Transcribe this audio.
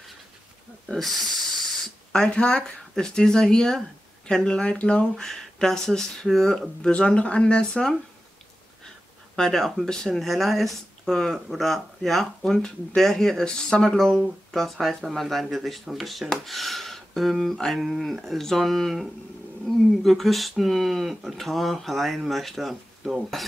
Alltag ist dieser hier, Candlelight Glow. Das ist für besondere Anlässe, weil der auch ein bisschen heller ist. Oder ja, und der hier ist Summer Glow. Das heißt, wenn man sein Gesicht so ein bisschen einen sonnengeküssten Ton verleihen möchte. So.